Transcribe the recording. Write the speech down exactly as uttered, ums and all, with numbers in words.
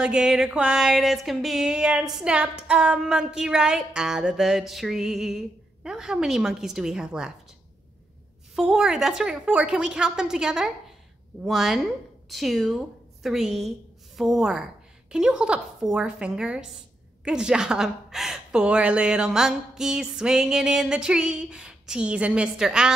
Alligator quiet as can be and snapped a monkey right out of the tree. Now how many monkeys do we have left? Four, that's right, four. Can we count them together? One, two, three, four. Can you hold up four fingers? Good job. Four little monkeys swinging in the tree, teasing Mister